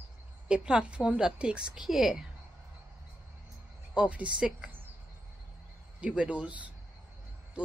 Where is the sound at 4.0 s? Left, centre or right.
Centre.